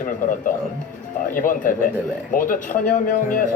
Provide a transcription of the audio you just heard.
걸었던 이번 대회 모두 1000여 명의.